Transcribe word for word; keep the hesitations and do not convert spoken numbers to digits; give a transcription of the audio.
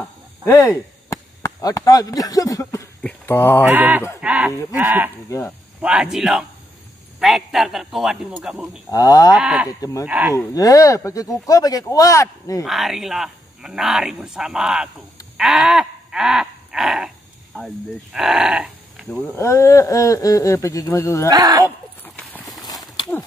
Hei. Atas. Tai. Pak Haji Long, fighter terkuat di muka bumi. Ah, pakai kemaku. Ye, pakai kuku, pakai kuat. Nih. Marilah menari bersama aku. Ah, ah, ah. Alas. Ah. Eh, eh, eh, eh, pakai kemaku. Ah.